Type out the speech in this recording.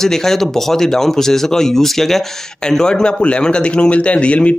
से देखा जाए तो बहुत ही डाउन प्रोसेसर का यूज किया गया है। एंड्रॉइड में आपको 11 का देखने को मिलता है, Realme।